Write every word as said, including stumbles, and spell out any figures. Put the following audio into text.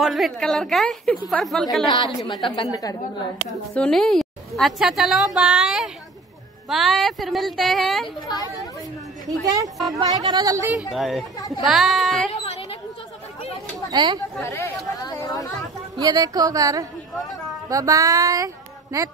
Velvet colour का है, purple colour. मतलब बंद कर दो। सुने, अच्छा चलो बाय बाय, फिर मिलते हैं, ठीक है। अब बाय करो जल्दी, बाय बाय। है ये देखो घर, बाय बाय।